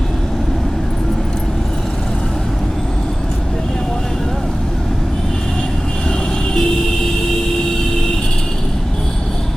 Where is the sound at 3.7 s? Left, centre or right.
Centre.